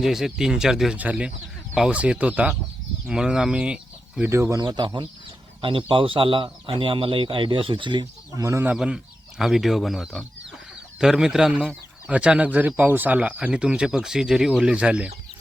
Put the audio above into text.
जसे 3-4 दिवस झाले पाऊस येत होता, म्हणून आम्ही व्हिडिओ बनवत आहोत. आणि पाऊस आला आणि आम्हाला एक आयडिया सुचली, म्हणून आपण हा व्हिडिओ बनवत आहोत. तर मित्रांनो, अचानक जरी पाऊस आला आणि तुमचे पक्षी जरी ओले झाले.